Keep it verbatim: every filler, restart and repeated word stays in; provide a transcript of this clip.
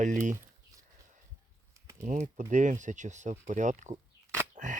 Ну і подивимося, чи все в порядку.